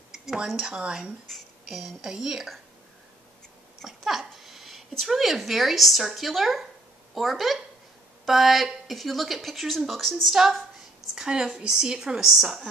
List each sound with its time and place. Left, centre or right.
0.1 s speech: centre
1.2 s speech: centre
3.8 s a child's voice: centre